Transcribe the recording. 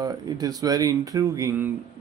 It is very intriguing.